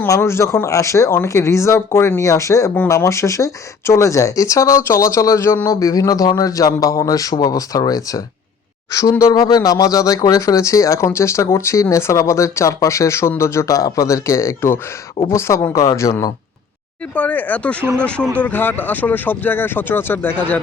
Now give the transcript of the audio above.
মানুষ যখন আসে অনেকে রিজার্ভ করে নিয়ে আসে এবং নামাজ শেষে চলে যায়। এছাড়াও চলাচলের জন্য বিভিন্ন ধরনের যানবাহনের সুব্যবস্থা রয়েছে। সুন্দরভাবে নামাজ আদায় করে ফেলেছি। এখন চেষ্টা করছি নেসারাবাদের চারপাশের সৌন্দর্যটা আপনাদেরকে একটু উপস্থাপন করার জন্য। পারে এত সুন্দর সুন্দর ঘাট আসলে সব জায়গায় সচরাচর দেখা যায়।